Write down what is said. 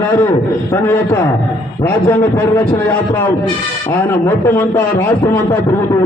గారు తన యొక్క రాజ్యాంగ పరిరక్షణ యాత్ర ఆయన మొత్తం అంతా రాష్ట్రం అంతా తిరుగుతూ.